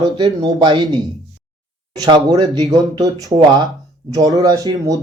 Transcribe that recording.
ভারতের নৌবাহিনী। সাগরের দিগন্ত ছোঁয়া জলরাশির।